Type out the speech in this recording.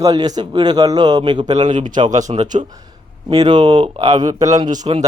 Call చేస్తే video కాల్లో మీకు పిల్లల్ని చూపించే అవకాశం ఉండొచ్చు. మీరు ఆ పిల్లల్ని చూసుకొని.